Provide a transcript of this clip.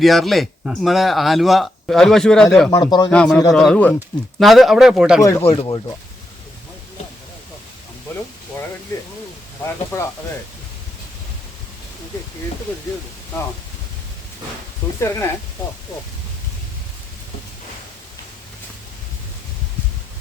പെരിയാറിലെ നമ്മുടെ ആലുവ. ആലുവ ശിവരാത്രിയോ? മണപ്പുറം. ആ, മണപ്പുറം. അത് ഉവ്വ്. എന്നാ അത് അവിടെ പോയിട്ടാ. പോയിട്ട് പോയിട്ട് പോയിട്ട് വാ. അമ്പലം പുഴ കണ്ടില്ലേ? ഭാരതപ്പുഴ. അതെ, കേട്ട് പരിചയമുണ്ട്. ആ, സൂക്ഷിച്ചിറങ്ങണേ. ഓ ഓ.